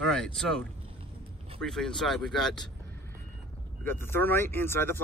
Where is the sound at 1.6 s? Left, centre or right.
Centre.